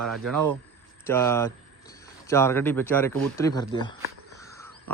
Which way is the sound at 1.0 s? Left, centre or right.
Centre.